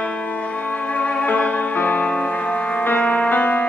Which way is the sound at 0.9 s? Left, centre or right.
Left.